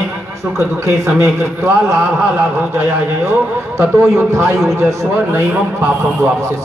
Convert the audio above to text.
सुख दुखे समय कृत्वा लाभा लाभो जया जयो ततो युद्धाय युजस्व नैवं पापम वाप्स्यसि।